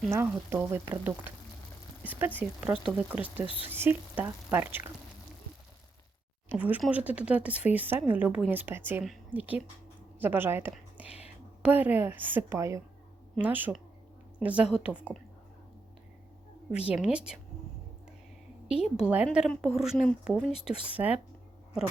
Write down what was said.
На готовий продукт. Із спецій просто використаю сіль та перчик. Ви ж можете додати свої самі улюблені спеції, які забажаєте. Пересипаю нашу заготовку в ємність і блендером погружним повністю все.